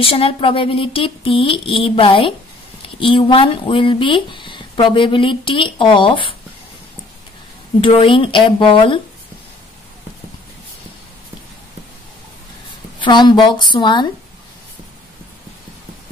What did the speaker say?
Conditional probability P E by E1 will be probability of drawing a ball from box 1.